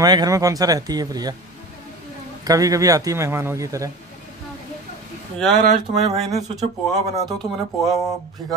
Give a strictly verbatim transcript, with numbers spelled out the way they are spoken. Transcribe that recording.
हमारे घर में कौन सा रहती है प्रिया, कभी कभी आती है मेहमानों की तरह। यार आज तुम्हारे भाई ने सोचा पोहा बनाता हूँ, तो मैंने पोहा भिगा।